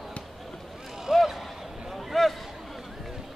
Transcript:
Dos, tres.